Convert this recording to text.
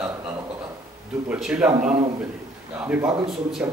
Nanocotat. După ce le-am nano-învelit, le bag în soluția.